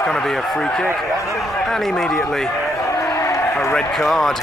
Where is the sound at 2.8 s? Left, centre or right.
Left.